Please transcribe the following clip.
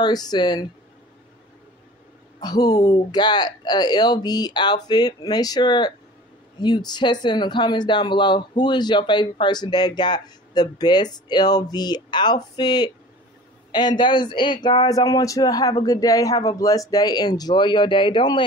Person who got a LV outfit. Make sure you test in the comments down below who is your favorite person that got the best LV outfit. And that is it, guys. I want you to have a good day. Have a blessed day. Enjoy your day. Don't let